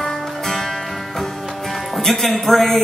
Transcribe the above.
You can pray.